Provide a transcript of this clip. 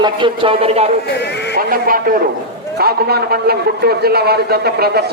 Lucky Chowdary గారు, కొండపాటూరు, కాకుమాను మండలం, గుంటూరు జిల్లా వారి జత ప్రదర్శన.